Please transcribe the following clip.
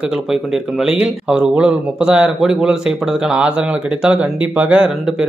போய் கொண்டிருக்கும் நிலையில் அவர் ஊழல் 30,000 கோடி ஊழல் செய்யப்பட்டதற்கான ஆதாரங்கள் கிடைத்தால் கண்டிப்பாக 2 பேர்.